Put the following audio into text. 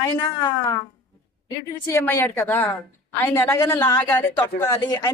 ఆయన deputy CM అయ్యాడు కదా, ఆయన ఎలాగైనా లాగాలి, తొక్కాలి.